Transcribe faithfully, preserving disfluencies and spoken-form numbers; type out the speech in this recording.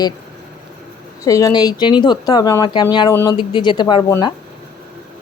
সেই জন্য এই ট্রেনই ধরতে হবে আমাকে, আমি আর অন্য দিক দিয়ে যেতে পারবো না।